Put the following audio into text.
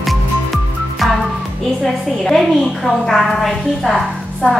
ทาง East West 4ได้มีโครงการอะไรที่จะสนับ